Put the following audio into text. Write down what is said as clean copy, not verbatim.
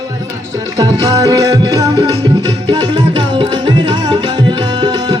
साक्षरता कार्यक्रम लागला गावाने राबायला.